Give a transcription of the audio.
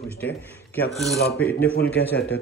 पूछते हैं कि आपके गुलाब पे इतने फूल कैसे आते हैं।